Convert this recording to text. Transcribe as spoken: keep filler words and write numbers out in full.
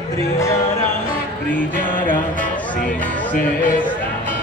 Brillará, brillará sin cesar.